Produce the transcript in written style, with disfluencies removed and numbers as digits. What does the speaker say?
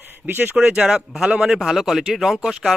বিশেষ করে যারা ভালো মানের ভালো কোয়ালিটির রং কস।